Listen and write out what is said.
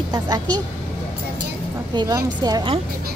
Aquí. Ok, vamos a ver. ¿Ah?